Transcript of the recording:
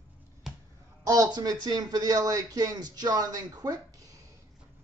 Ultimate Team for the LA Kings, Jonathan Quick.